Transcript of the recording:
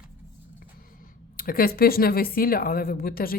Якесь пишне весілля, але ви будете жити.